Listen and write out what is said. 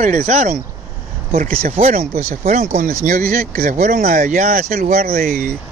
Regresaron, porque se fueron, pues se fueron con el Señor, dice que se fueron allá a ese lugar de.